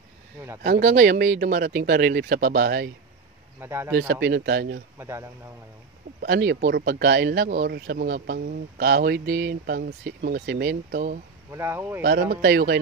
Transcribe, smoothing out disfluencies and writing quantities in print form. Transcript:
Yun, Hanggang ngayon may dumarating pa relief sa pabahay. Doon sa Madalang na ho. pinuntahan nyo. Madalang na ho ngayon. Ano yun, puro pagkain lang or sa mga pangkahoy din, mga semento? Wala ho eh. Para magtayo kayo.